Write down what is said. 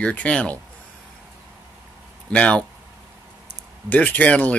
Your channel. Now, this channel